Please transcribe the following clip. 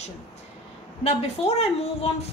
Now, before I move on